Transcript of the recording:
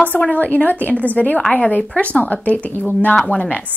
I also want to let you know at the end of this video, I have a personal update that you will not want to miss.